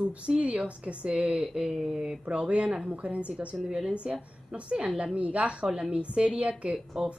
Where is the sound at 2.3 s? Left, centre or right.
Right.